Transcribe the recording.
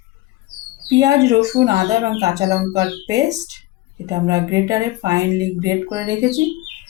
পেঁয়াজ, রসুন, আদা এবং কাঁচা লঙ্কার পেস্ট, এটা আমরা গ্রেটারে ফাইনলি গ্রেট করে রেখেছি।